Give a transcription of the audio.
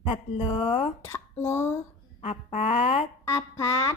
Tatlo. Tatlo. Apat. Apat.